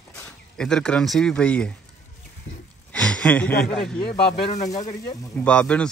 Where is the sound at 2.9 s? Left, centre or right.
Centre.